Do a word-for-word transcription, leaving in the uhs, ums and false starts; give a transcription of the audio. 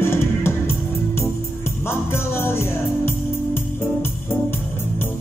Manca l'aria.